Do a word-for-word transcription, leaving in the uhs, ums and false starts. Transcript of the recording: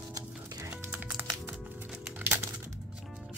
Okay.